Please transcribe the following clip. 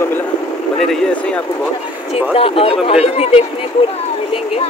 मिला। बने रहिए ऐसे ही, आपको बहुत बहुत कुछ देखने चीता और भालू को मिलेगा। भी देखने को मिलेंगे।